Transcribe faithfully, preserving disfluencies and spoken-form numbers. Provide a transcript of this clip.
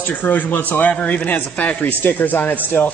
Or corrosion whatsoever. Even has the factory stickers on it still.